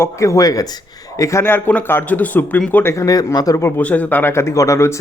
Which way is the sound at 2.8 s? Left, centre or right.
Left.